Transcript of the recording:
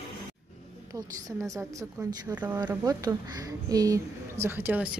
Полчаса назад закончила работу и захотелось.